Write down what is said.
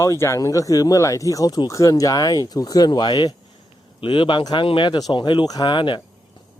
อีกอย่างหนึ่งก็คือเมื่อไหร่ที่เขาถูกเคลื่อนย้าย ถูกเคลื่อนไหว หรือบางครั้งแม้แต่ส่งให้ลูกค้าเนี่ย